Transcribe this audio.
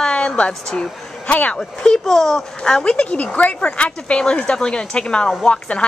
Loves to hang out with people. We think he'd be great for an active family who's definitely going to take him out on walks and